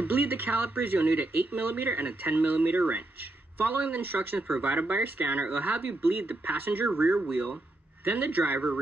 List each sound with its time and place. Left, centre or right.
0.0 s speech: right
4.4 s speech: right